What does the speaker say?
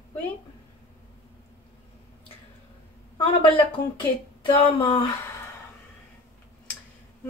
Qui ha una bella conchetta, ma